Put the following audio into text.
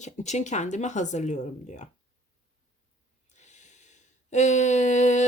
için kendimi hazırlıyorum diyor.